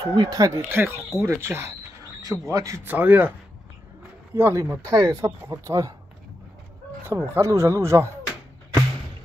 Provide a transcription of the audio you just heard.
土味太的太好过了，这不去找的，要你们太他不好找，他不还路上路上。